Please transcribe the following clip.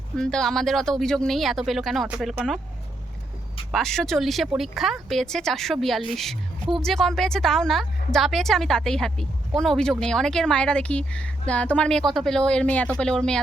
তো আমাদের অত অভিযোগ নেই, এত পেলো কেন অত পেলো কেন। 540-এ পরীক্ষা পেয়েছে 442, খুব যে কম পেয়েছে তাও না, যা পেয়েছে আমি তাতেই হ্যাপি, কোনো অভিযোগ নেই। অনেকের মায়েরা দেখি তোমার মেয়ে কত পেলো, এর মেয়ে এত পেলো, ওর মেয়ে।